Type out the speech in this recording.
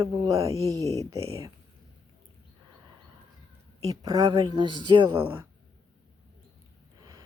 Була її ідея. І правильно зробила.